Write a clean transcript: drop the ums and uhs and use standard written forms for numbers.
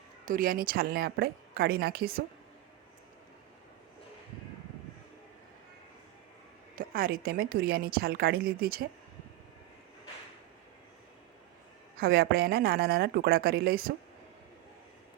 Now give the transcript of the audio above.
તુરિયાની છાલને આપણે કાઢી નાખીશું. તો આ રીતે મેં તુરિયાની છાલ કાઢી લીધી છે. હવે આપણે એના નાના નાના ટુકડા કરી લઈશું.